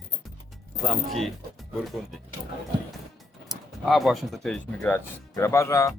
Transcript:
Zamki Burgundii. A właśnie zaczęliśmy grać grabarza.